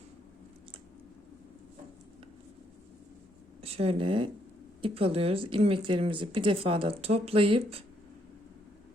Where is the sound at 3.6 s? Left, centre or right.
Right.